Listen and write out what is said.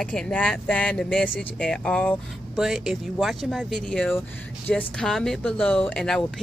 I cannot find the message at all, but if you're watching my video, just comment below and I will.